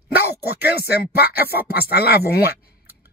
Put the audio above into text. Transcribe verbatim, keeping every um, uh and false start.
Na wokɔka nsɛmpa ɛfa Pastor Love ho a.